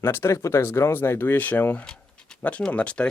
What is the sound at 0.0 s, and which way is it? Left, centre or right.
Speech, left.